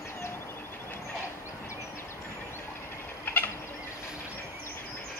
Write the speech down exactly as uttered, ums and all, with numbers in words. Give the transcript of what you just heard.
(no speech)